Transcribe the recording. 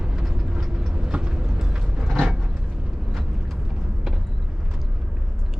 (no speech)